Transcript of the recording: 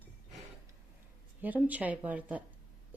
Yarım çay bardağı.